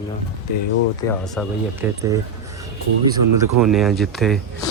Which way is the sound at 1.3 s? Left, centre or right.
Centre.